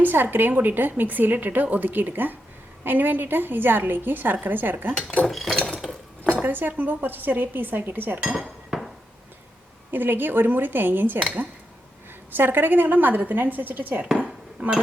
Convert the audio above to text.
ശർക്കരയും കൂടിയിട്ട് മിക്സിയിലിട്ടിട്ട് ഒതുക്കിയെടുക്കുക. അതിന് വേണ്ടിയിട്ട് ഈ ജാറിലേക്ക് ശർക്കര ചേർക്കുക. ശർക്കര ചേർക്കുമ്പോൾ കുറച്ച് ചെറിയ പീസാക്കിയിട്ട് ചേർക്കുക. ഇതിലേക്ക് ഒരു മുറി തേങ്ങയും ചേർക്കുക. ശർക്കരയ്ക്ക് നിങ്ങളുടെ മധുരത്തിനനുസരിച്ചിട്ട് ചേർക്കുക. മധുരം.